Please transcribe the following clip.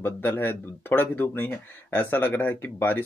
बादल है, थोड़ा भी धूप नहीं है, ऐसा लग रहा है कि बारिश।